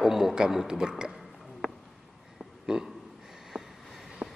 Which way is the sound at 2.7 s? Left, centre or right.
Centre.